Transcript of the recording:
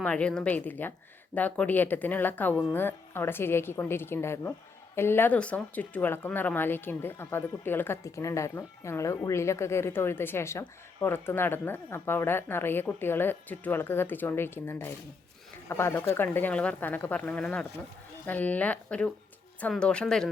മഴയൊന്നും പെയ്തില്ല. ഇതാ കൊടിയേറ്റത്തിനുള്ള കവുങ്ങ് അവിടെ ശരിയാക്കിക്കൊണ്ടിരിക്കുന്നുണ്ടായിരുന്നു. എല്ലാ ദിവസവും ചുറ്റുവിളക്കും നിറമാലയൊക്കെ ഉണ്ട്. അപ്പോൾ അത് കുട്ടികൾ കത്തിക്കുന്നുണ്ടായിരുന്നു. ഞങ്ങൾ ഉള്ളിലൊക്കെ കയറി തൊഴുത ശേഷം പുറത്ത് നടന്ന്, അപ്പോൾ അവിടെ നിറയെ കുട്ടികൾ ചുറ്റുവിളക്ക് കത്തിച്ചുകൊണ്ടിരിക്കുന്നുണ്ടായിരുന്നു. അപ്പോൾ അതൊക്കെ കണ്ട് ഞങ്ങൾ വർത്താനമൊക്കെ പറഞ്ഞിങ്ങനെ നടന്നു. നല്ല ഒരു സന്തോഷം തരുന്ന.